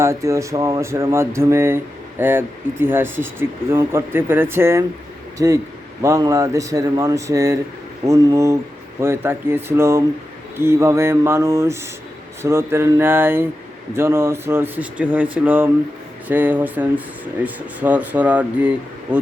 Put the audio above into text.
জাতীয় সমাবেশের মাধ্যমে এক ইতিহাস সৃষ্টি যেমন করতে পেরেছে, ঠিক বাংলাদেশের মানুষের উন্মুখ হয়ে তাকিয়েছিল কীভাবে মানুষ স্রোতের ন্যায় জনস্রোত সৃষ্টি হয়েছিল। সে হোসেন সোহরাওয়ার্দী।